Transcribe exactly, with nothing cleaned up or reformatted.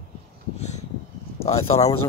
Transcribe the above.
I thought I wasn't.